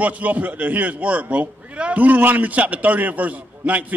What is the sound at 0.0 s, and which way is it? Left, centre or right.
A man's voice, right.